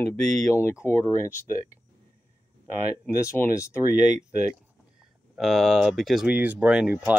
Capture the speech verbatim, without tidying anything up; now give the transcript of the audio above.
To be only quarter inch thick. All right, and this one is three eighths thick uh, because we use brand new pipe.